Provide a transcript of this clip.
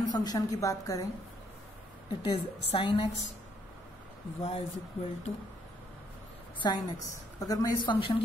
Function की बात करें, it is sin x, y is equal to sin x। अगर मैं इस फंक्शन की